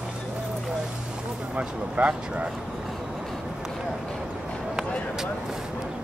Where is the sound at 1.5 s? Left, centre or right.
Right.